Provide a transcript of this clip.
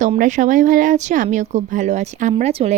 তোমরা সবাই ভালো আছো, আমিও খুব ভালো আছি। আমরা চলে